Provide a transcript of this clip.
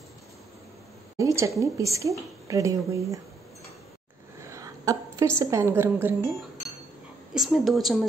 ये चटनी पीस के रेडी हो गई है। अब फिर से पैन गरम करेंगे। इसमें 2 चम्मच।